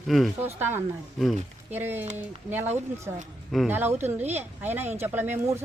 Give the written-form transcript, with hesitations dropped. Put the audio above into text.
చూస్తామన్నారు. 20 నెల అవుతుంది సార్, నెల అవుతుంది, అయినా ఏం చెప్పలే. మేము 3.